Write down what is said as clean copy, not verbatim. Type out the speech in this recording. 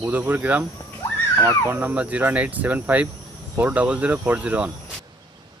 বুধপুর গ্রাম। আমার phone number 01875400401।